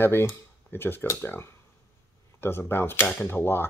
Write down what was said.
Heavy, it just goes down. Doesn't bounce back into lock.